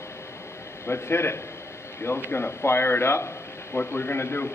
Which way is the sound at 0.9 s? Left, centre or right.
Left.